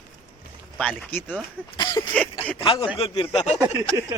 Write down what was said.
पालखी तो. का गोल गोल फिरता?